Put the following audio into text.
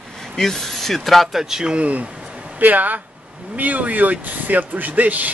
Isso se trata de um PA 1800DX.